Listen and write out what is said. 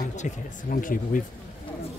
Tickets, a long queue, but we've